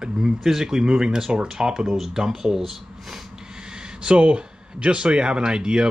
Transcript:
physically moving this over top of those dump holes. So just so you have an idea.